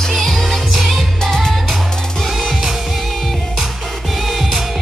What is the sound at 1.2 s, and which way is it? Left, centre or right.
Music, centre.